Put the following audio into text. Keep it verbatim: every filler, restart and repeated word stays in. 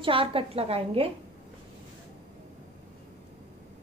चार कट लगाएंगे।